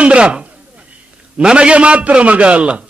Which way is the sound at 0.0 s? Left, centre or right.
Right.